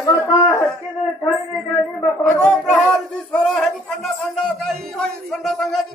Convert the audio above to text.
କଥା ହେତ୍କି ଦୂର ଛାଡ଼ି ଦେଇଛେ। ଆଗୋ ପ୍ରହାର ଈଶ୍ୱର ହେବୁ ଖଣ୍ଡ ଖଣ୍ଡ, ଗାଈ ହୋଇ ଷଣ୍ଢ ସଙ୍ଗେ।